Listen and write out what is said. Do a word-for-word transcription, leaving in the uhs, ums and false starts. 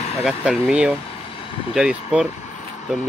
Acá está el mío, Yaris Sport dos mil.